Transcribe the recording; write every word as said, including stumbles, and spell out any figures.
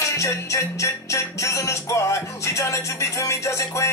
Ch ch ch ch choosing the squad. She tryna choose between me, Justin Quinn.